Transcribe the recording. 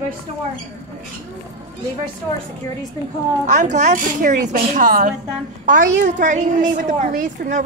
Our store. Leave our store. Security's been called. I'm glad security's been called. Are you threatening me with the police for no